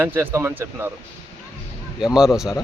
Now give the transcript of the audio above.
చేస్తామని చెప్పినారు. ఎంఆర్ఓ సారా?